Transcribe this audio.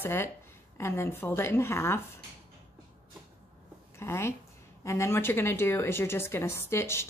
It and then fold it in half. Okay, and then what you're gonna do is you're just gonna stitch